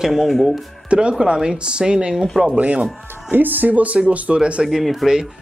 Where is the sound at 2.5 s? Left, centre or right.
Right.